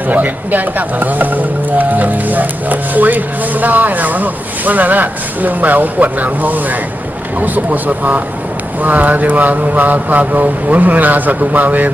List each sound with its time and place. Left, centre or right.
0.1 s speech: right